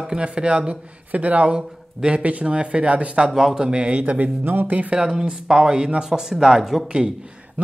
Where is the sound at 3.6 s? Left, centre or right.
Right.